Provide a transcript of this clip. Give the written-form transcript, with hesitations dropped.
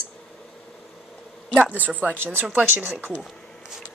Not this reflection. This reflection isn't cool.